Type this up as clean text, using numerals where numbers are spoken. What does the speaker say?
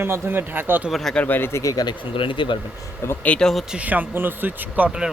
মাধ্যমে ঢাকা অথবা ঢাকার বাইরে থেকে এই কালেকশনগুলো নিতে পারবেন। এবং এটা হচ্ছে সম্পূর্ণ সুইচ কটনের।